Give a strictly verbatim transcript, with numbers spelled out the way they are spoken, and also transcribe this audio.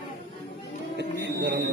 ଗରମ।